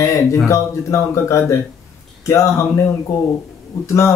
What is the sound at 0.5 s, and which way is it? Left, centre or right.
Speech, left.